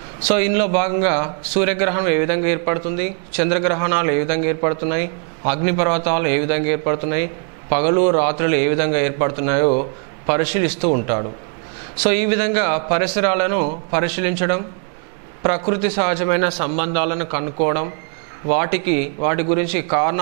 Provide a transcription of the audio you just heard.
So ఇందులో భాగంగా సూర్యగ్రహణం ఏ విధంగా ఏర్పడుతుంది, చంద్రగ్రహణాలు ఏ విధంగా ఏర్పడుతున్నాయి, అగ్నిపర్వతాలు ఏ విధంగా ఏర్పడుతున్నాయి, పగలు రాత్రులు ఏ విధంగా ఏర్పడుతున్నాయో పరిశీలిస్తూ ఉంటాడు. సో ఈ విధంగా పరిసరాలను పరిశీలించడం, ప్రకృతి సహజమైన సంబంధాలను కనుక్కోవడం, వాటి గురించి కారణాలు.